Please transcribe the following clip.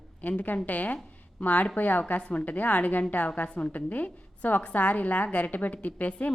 ఎందుకంటే మాడిపోయే అవకాశం ఉంటుంది, అడుగంటే అవకాశం ఉంటుంది. సో ఒకసారి ఇలా గరిటె పెట్టి తిప్పేసి.